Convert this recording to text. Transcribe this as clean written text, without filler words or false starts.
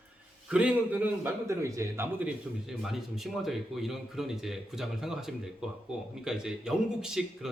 그린우드는 말 그대로 이제 나무들이 좀 이제 많이 좀 심어져 있고 이런 그런 이제 구장을 생각하시면 될 것 같고, 그러니까 이제 영국식 그런.